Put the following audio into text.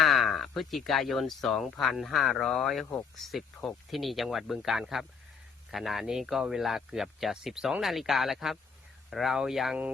5 พฤศจิกายน 2566 ที่นี่จังหวัดบึงกาฬครับ ขณะนี้ก็เวลาเกือบจะ 12 นาฬิกาแล้วครับ เรายัง